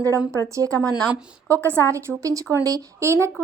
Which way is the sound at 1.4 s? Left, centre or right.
Right.